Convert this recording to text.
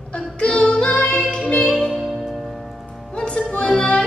A girl like me wants a boy like.